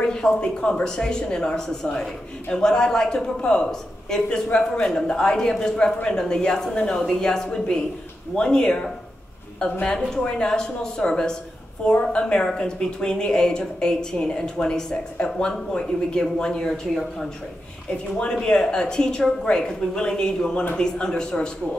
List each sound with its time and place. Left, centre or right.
0.0 s a woman's voice: centre
18.1 s a woman's voice: centre